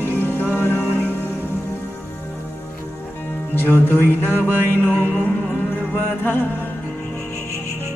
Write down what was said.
তরণী, যতই না বাইনো মোর বাধা।